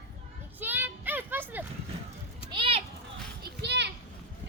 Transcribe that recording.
2, 3 başladık. 1, 2,